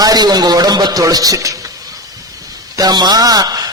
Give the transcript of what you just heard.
மாதிரி உங்க உடம்ப தொலைச்சிட்டு இருக்கு.